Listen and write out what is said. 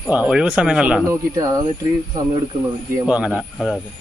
ഒഴിവ് സമയങ്ങളിലാണ് നോക്കിയിട്ട് അതാണ് ഇത്തിരി സമയം എടുക്കുന്നത് ചെയ്യാൻ. അങ്ങനെ അതെ അതെ.